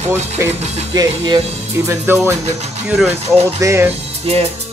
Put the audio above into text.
Divorce papers to get here, even though in the computer it's all there, yeah.